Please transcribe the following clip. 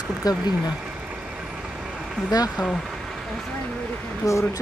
Biskup Gawlina w Dachau. Była.